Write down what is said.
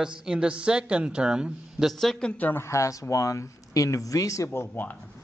In the second term has one invisible 1.